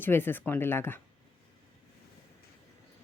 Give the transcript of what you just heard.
వేసేసుకోండి ఇలాగా.